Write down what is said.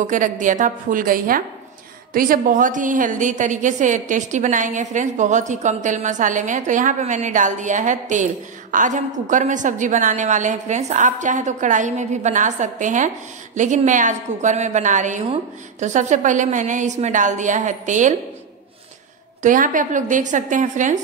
के रख दिया था, फूल गई है। तो इसे बहुत ही हेल्दी तरीके से टेस्टी बनाएंगे फ्रेंड्स, बहुत ही कम तेल मसाले में। तो यहाँ पे मैंने डाल दिया है तेल। आज हम कुकर में सब्जी बनाने वाले हैं फ्रेंड्स। आप चाहे तो कढ़ाई में भी बना सकते हैं, लेकिन मैं आज कुकर में बना रही हूँ। तो सबसे पहले मैंने इसमें डाल दिया है तेल। तो यहाँ पे आप लोग देख सकते हैं फ्रेंड्स।